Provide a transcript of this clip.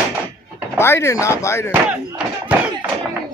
Biden, not Biden.